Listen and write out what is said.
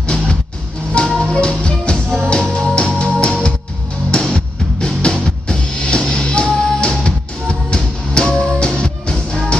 (no speech)